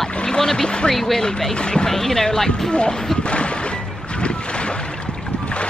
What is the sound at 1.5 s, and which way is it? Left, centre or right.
Speech, left.